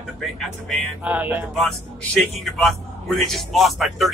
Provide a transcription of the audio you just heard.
At the van, at the bus, shaking the bus, where they just lost by 30.